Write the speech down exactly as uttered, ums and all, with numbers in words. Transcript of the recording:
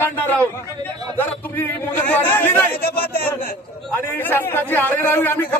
काढणार आहोत. जर तुम्ही मुदतवाढ दिली नाही आणि शासनाची आरेरावी आम्ही.